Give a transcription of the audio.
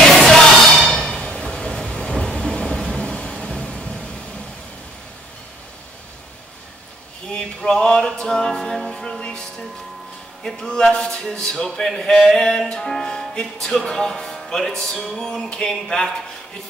He brought a dove and released it. It left his open hand. It took off, but it soon came back. It